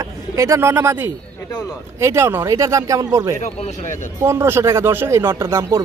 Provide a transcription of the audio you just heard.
এটা নর না মাদি? এটাও নর। এটাও নর। এটার দাম কেমন পড়বে? এটাও 1500 টাকা যাচ্ছে। 1500 টাকা দর্শক এই নটটার দাম পড়বে।